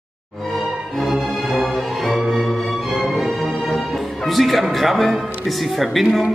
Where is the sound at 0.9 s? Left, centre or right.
Centre.